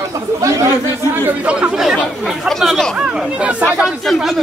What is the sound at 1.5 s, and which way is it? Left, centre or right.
Speech, centre.